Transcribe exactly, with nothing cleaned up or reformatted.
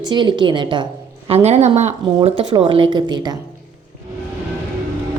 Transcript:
വലിക്കുന്നു കേട്ടോ. അങ്ങനെ നമ്മ മുകളിലത്തെ ഫ്ലോറിലേക്ക് എത്തിയിട്ടാ.